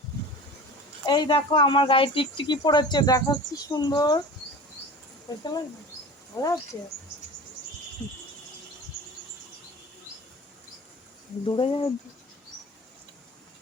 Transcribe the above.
এই দেখো আমার গায়ে টিকটিকি পড়েছে, দেখো কি সুন্দর। বুঝতে পারলে? বোঝা যাচ্ছে? দূরে যাবে।